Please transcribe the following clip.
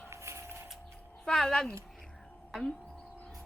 ฟ้าลั่น